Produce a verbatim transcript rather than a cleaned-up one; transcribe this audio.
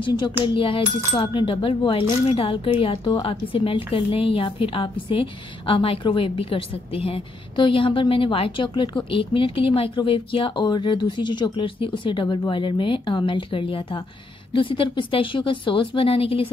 Chocolate लिया है, जिसको आपने डबल बॉयलर में डालकर या तो आप इसे मेल्ट कर लें या फिर आप इसे माइक्रोवेव भी कर सकते हैं। तो यहाँ पर मैंने वाइट चॉकलेट को एक मिनट के लिए माइक्रोवेव किया और दूसरी जो चॉकलेट थी उसे डबल बॉयलर में मेल्ट कर लिया था। दूसरी तरफ पिस्ताशियो का सॉस बनाने के लिए।